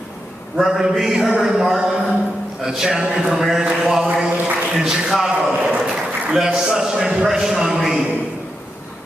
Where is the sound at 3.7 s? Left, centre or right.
Centre.